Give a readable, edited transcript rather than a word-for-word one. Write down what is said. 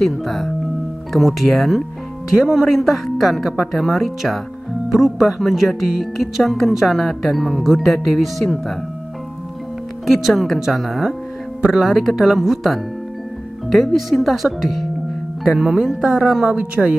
Sinta. Kemudian dia memerintahkan kepada Marica berubah menjadi Kijang Kencana dan menggoda Dewi Sinta. Kijang Kencana berlari ke dalam hutan. Dewi Sinta sedih dan meminta Ramawijaya.